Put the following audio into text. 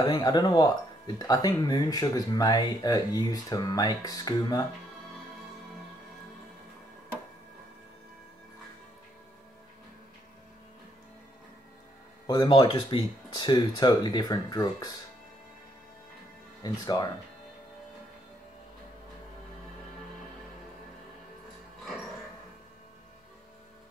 I don't know what, I think moon sugar's used to make skooma. Or they might just be two totally different drugs in Skyrim.